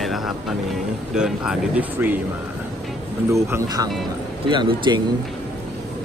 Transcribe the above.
แล้วครับ ตอนนี้เดินผ่านดิวตี้ฟรีมา มันดูพังๆอะทุกอย่างดูเจ๊ง